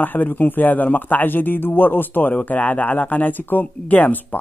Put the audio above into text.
مرحبا بكم في هذا المقطع الجديد والأسطوري، وكالعادة على قناتكم جيمز.